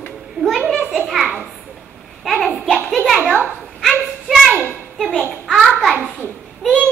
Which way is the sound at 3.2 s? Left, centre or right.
Right.